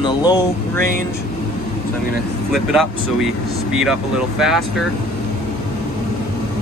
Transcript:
The low range. So I'm gonna flip it up so we speed up a little faster.